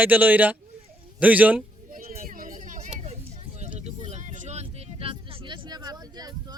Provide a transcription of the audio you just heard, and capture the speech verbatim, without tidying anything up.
দিল এরা দুইজন।